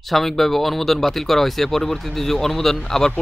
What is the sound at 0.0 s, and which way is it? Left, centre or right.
Speech, centre.